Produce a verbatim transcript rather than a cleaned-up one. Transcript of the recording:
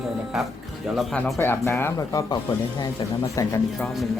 เลยนะครับ เดี๋ยวเราพาน้องไปอาบน้ำแล้วก็เป่าขนให้แห้งจากนั้นมาแต่งกันอีกรอบหนึ่ง